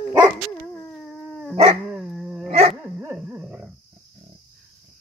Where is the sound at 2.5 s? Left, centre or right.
Right.